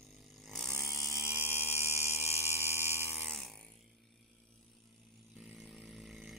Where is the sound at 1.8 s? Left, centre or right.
Right.